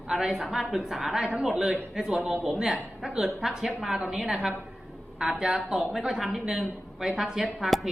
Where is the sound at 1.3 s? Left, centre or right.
Right.